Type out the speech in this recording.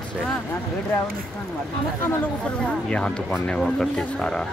से। यहाँ दुकानें हुआ करती सारा।